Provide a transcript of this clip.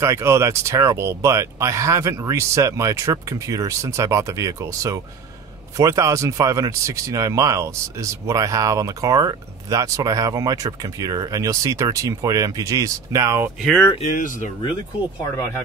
Like, oh, that's terrible, but I haven't reset my trip computer since I bought the vehicle. So 4,569 miles is what I have on the car. That's what I have on my trip computer, and you'll see 13.8 MPGs. Now, here is the really cool part about having